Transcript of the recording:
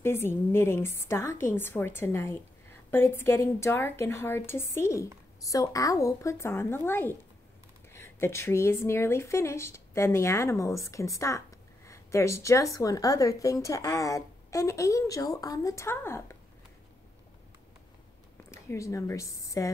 Busy knitting stockings for tonight, but it's getting dark and hard to see, so Owl puts on the light. The tree is nearly finished, then the animals can stop. There's just one other thing to add, an angel on the top. Here's number 7.